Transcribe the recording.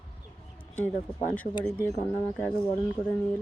এই দেখো পান সুপারি দিয়ে গঙ্গা মাকে আগে বরণ করে নিয়ে।